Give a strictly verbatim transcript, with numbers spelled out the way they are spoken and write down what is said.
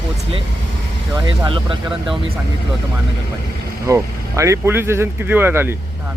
पोचले तेव्हा हे झालं प्रकरण, तेव्हा मी सांगितलं होतं महानगरपालिकेला. हो, आणि पोलीस स्टेशन किती वेळात आली? दहा.